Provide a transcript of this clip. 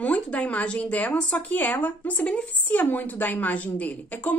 Muito da imagem dela, só que ela não se beneficia muito da imagem dele. É como